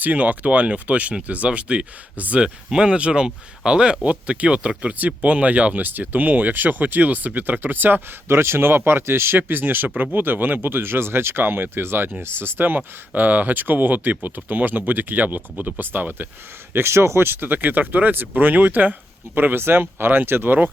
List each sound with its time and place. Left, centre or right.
0.0 s speech: right
8.3 s speech: right
16.7 s speech: right